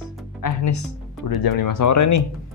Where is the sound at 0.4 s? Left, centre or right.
Left.